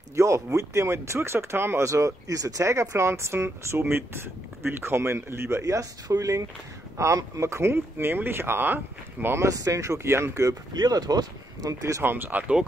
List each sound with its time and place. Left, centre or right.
0.1 s speech: right
1.9 s speech: right
5.6 s speech: right
9.4 s speech: right
10.9 s speech: right
12.0 s speech: right